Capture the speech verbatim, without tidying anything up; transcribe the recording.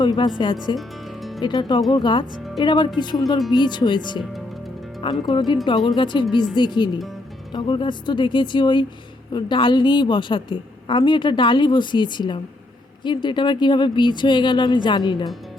ওই পাশে আছে। এটা টগর গাছ, এর আবার কি সুন্দর বীজ হয়েছে। আমি কোনোদিন টগর গাছের বীজ দেখিনি। টগর গাছ তো দেখেছি ওই ডাল নিয়েই বসাতে। আমি এটা ডালই বসিয়েছিলাম, কিন্তু এটা আবার কীভাবে বীজ হয়ে গেল আমি জানি না।